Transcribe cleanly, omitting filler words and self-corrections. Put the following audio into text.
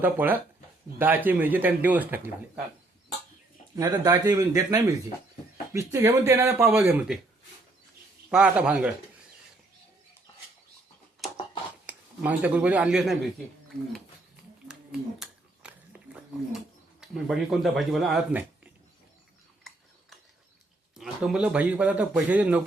पळत 10ची मिरची त्यांनी देऊनच टाकली मला. नाही तर 10ची देत नाही मिरची, 20ची घे म्हणते, नाही पाव घे म्हणते. पहा आता भानगड. मागच्या ग्रुपमध्ये आणलीच नाही मिरची. मग बाकी कोणता भाजीपाला आणत नाही. आता मला भाजीपाला तर पैशाचे 9.